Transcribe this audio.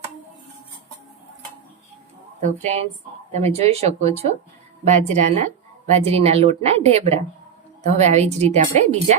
તો ફ્રેન્ડ્સ, તમે જોઈ શકો છો બાજરીના લોટના ઢેબરા. તો હવે આવી જ રીતે આપણે બીજા